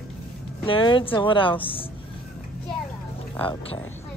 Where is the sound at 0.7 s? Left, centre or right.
Centre.